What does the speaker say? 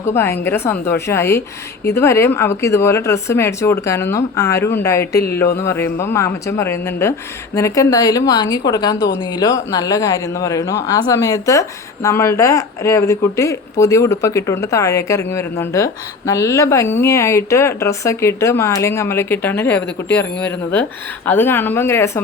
ഭയങ്കര സന്തോഷമായി. ഇതുവരെയും അവൾക്ക് ഇതുപോലെ ഡ്രസ്സ് മേടിച്ച് കൊടുക്കാനൊന്നും ആരും ഉണ്ടായിട്ടില്ലല്ലോ എന്ന് പറയുമ്പം മാമച്ചൻ പറയുന്നുണ്ട്, നിനക്കെന്തായാലും വാങ്ങി കൊടുക്കാൻ തോന്നിയല്ലോ, നല്ല കാര്യം എന്ന് പറയുന്നു. ആ സമയത്ത് നമ്മളുടെ രേവതിക്കുട്ടി പുതിയ ഉടുപ്പൊക്കെ ഇട്ടുകൊണ്ട് താഴേക്ക് ഇറങ്ങി വരുന്നുണ്ട്. നല്ല ഭംഗിയായിട്ട് ഡ്രസ്സൊക്കെ ഇട്ട് മാലയും കമ്മലൊക്കെ ഇട്ടാണ് രേവതിക്കുട്ടി ഇറങ്ങി വരുന്നത്. അത് കാണുമ്പം ഗ്രേസമ്മ.